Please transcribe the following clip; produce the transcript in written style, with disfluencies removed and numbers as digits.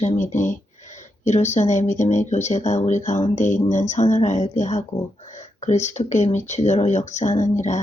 이름이니 이로써 내 믿음의 교제가 우리 가운데 있는 선을 알게 하고 그리스도께 미치도록 역사하느니라.